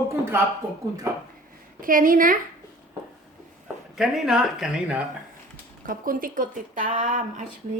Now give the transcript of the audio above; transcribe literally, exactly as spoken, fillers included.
ขอบคุณครับขอบคุณครับ แค่นี้นะ แค่นี้นะแค่นี้นะ ขอบคุณที่กดติดตามอาชลี.